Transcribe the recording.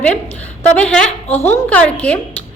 তবে হ্যাঁ, অহংকারকে।